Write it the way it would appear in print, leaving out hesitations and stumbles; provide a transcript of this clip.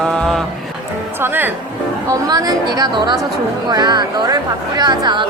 저는 엄마는 네가 너라서 좋은 거야. 너를 바꾸려 하지 않아도.